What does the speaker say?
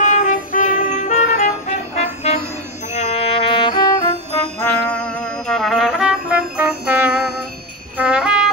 (no speech)